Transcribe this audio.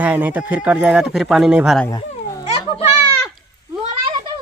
है, नहीं तो फिर कट जाएगा तो फिर पानी नहीं भराएगा।